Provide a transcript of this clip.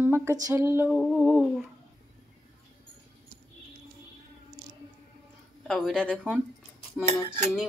ଚମକ ଛଲ୍ଲୋ। ଆଉ ଏଇଟା ଦେଖୁନ୍, ମୁଇଁ ଚିନି।